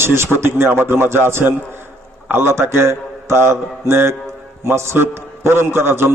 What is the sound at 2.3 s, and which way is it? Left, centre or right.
Mantra, right.